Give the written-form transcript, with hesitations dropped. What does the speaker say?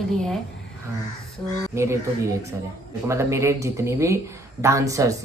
है। हाँ। मेरे तो विवेक सर है, मतलब मेरे जितने भी डांसर्स।